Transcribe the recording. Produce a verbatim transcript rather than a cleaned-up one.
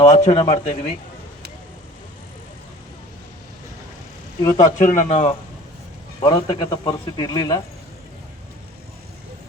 ನಾವು ಆಚರಣೆ ಮಾಡ್ತಾ ಇದೀವಿ. ಇವತ್ತು ಆಕ್ಚುಲಿ ನಾನು ಬರತಕ್ಕಂಥ ಪರಿಸ್ಥಿತಿ ಇರಲಿಲ್ಲ.